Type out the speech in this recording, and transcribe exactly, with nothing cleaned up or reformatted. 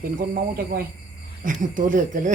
เป็นคนเมาจักหน่อย ตัวเลขก็เลย